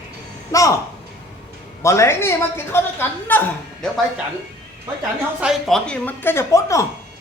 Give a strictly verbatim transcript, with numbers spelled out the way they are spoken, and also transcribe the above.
เนาะ บ่แหลงนี่มากินข้าวด้วยกันนะเดี๋ยวใบจันทร์ใบจันทร์นี่เขาใส่ตอนที่มันก็จะปดเนาะ